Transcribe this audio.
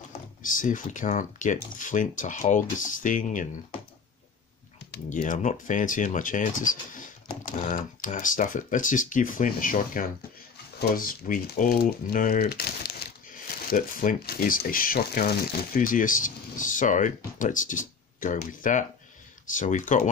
See if we can't get Flint to hold this thing, and yeah, I'm not fancying my chances. Stuff it. Let's just give Flint a shotgun, because we all know that Flint is a shotgun enthusiast. So let's just go with that. So we've got